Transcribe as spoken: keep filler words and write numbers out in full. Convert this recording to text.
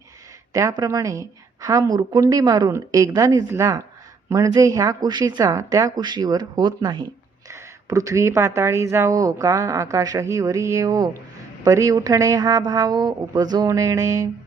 त्याप्रमाणे हा मुरकुंडी मारून एकदा निजला म्हणजे ह्या कुशीचा त्या कुशीवर होत नाही. पृथ्वी पाताळी जावो का आकाशही वरी येवो, परी उठणे हा भावो उपजो नेणे.